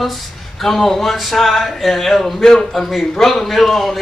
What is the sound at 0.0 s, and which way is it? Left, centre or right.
A man's voice, centre.